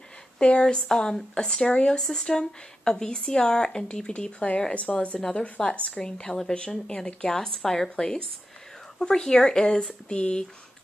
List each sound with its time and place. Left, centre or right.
0.4 s speech: left
6.0 s speech: centre